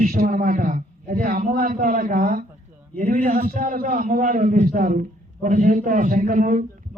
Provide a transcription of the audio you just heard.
ఇష్టం అనమాట. అయితే అమ్మవారి తాలూకా 8 హస్తాలతో అమ్మవారు పంపిస్తారు. ఒక చేతితో శంఖము,